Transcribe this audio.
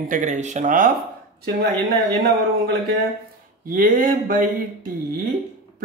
Integration of, சரிங்களா, என்ன வரும் உங்களுக்கு? A by t.